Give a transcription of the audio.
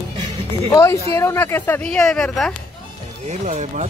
Oh, hicieron una quesadilla de verdad. Sí, lo demás.